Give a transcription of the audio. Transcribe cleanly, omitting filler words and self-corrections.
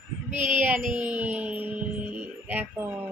বিরিয়ানি দেখো।